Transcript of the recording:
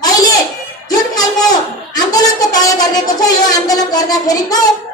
अहिले जुन खालको आन्दोलनको तय गरिएको छ, यो आन्दोलन गर्दाखेरिको।